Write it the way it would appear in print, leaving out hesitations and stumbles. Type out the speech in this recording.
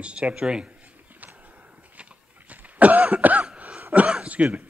Chapter 8. Excuse me.